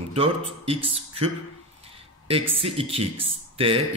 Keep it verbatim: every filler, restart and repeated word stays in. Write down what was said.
dört x küp eksi iki x d.